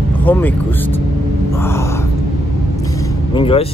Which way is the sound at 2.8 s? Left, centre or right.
Centre.